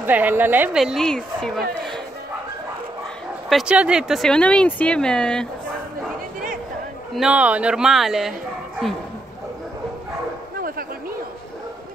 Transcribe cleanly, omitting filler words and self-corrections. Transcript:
Bella, lei è bellissima. Perciò ho detto, secondo me insieme. No, normale. No, vuoi fare col mio?